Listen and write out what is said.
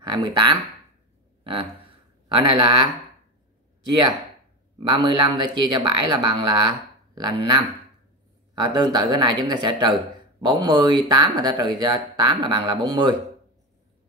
28. Ở này là chia 35 ta chia cho 7 là bằng là 5. Tương tự cái này chúng ta sẽ trừ 48 mà ta trừ cho 8 là bằng là 40.